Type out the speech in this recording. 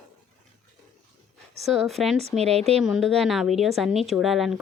So friends, మీరైతే ముందుగా నా వీడియోస్ అన్నీ చూడాలనుకుంటే.